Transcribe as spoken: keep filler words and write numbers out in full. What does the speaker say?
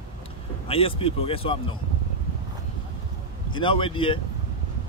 And yes, people, guess what now? In our way there,